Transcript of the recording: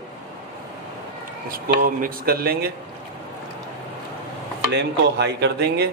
इसको मिक्स कर लेंगे, फ्लेम को हाई कर देंगे।